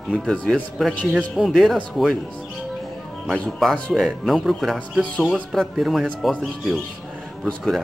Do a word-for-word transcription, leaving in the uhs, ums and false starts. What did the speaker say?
muitas vezes, para te responder as coisas. Mas o passo é não procurar as pessoas para ter uma resposta de Deus. Procurar.